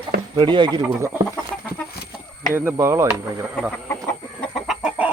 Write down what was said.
റെഡിയാക്കിയിട്ട് കൊടുക്കാം. ഇന്ന് ബഹളമായി ഭയങ്കര കേട്ടോ.